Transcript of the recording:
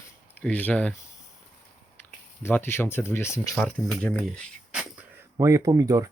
I że w 2024 będziemy jeść. Moje pomidorki.